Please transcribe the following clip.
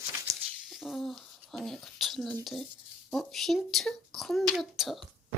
아, 방에 갇혔는데. 어? 힌트? 컴퓨터.